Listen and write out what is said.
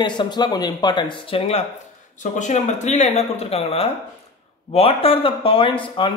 சம்ஸ்லாம் கொஞ்சம் இம்பார்ட்டன்ஸ், சரிங்களா? So question number 3ல என்ன கொடுத்துருக்காங்கன்னா, what are the points on